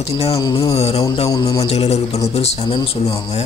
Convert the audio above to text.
பார்த்தீங்கன்னா ஒன்று ரவுண்டாக ஒன்று மஞ்சள் கலரில் இருக்க பேர் சனன்னு சொல்லுவாங்க.